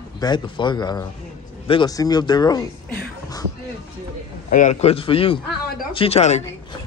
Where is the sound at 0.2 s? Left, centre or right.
Centre.